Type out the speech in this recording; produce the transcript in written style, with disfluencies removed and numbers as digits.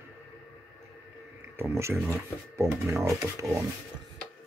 Tommosia nuo pommiautot on.